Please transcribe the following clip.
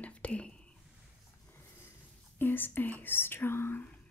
Nifty is a strong